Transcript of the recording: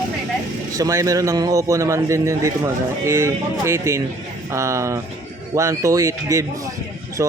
So may meron ng Oppo naman din yung dito mga A18, 128 gig. So